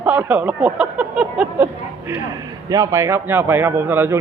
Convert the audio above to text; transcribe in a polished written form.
เดี๋ยวเรา ย่าไปครับย่าไปครับผมสำหรับช่วง